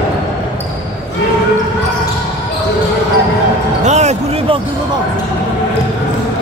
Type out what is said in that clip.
Nice, good rebound, good rebound.